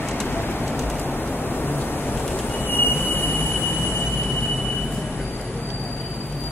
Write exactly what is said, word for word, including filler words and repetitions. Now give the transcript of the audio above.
(no speech)